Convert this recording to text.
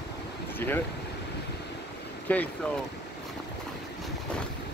Did you hit it? Okay, so.